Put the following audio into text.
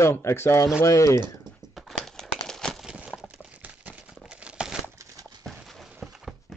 Go. XR on the way.